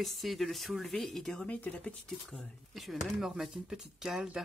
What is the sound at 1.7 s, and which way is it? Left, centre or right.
Speech, left.